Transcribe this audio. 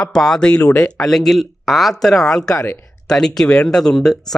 പാതയിലൂടെ അല്ലെങ്കിൽ ആ തരം ആൾക്കാരെ തനിക്ക് വേണ്ടതുണ്ട്.